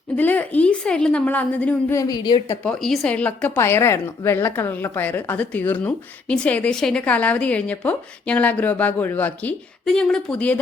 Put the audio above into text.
ഇതിൽ ഈ സൈഡിൽ നമ്മൾ അന്നതിന് മുൻപ് ഞാൻ വീഡിയോ ഇട്ടപ്പോൾ ഈ സൈഡിലൊക്കെ പയറായിരുന്നു, വെള്ള കളറുള്ള പയർ. അത് തീർന്നു. മീൻസ് ഏകദേശം അതിന്റെ കാലാവധി കഴിഞ്ഞപ്പോൾ ഞങ്ങൾ ആ ഗ്രോ ബാഗ് ഒഴിവാക്കി. ഇത് ഞങ്ങൾ പുതിയതായി.